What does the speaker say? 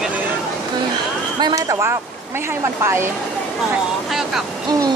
ไม่แต่ว่าไม่ให้มันไป อ๋อ ให้เอากลับ อืม